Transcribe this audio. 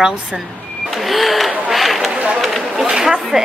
Draußen. Ich hasse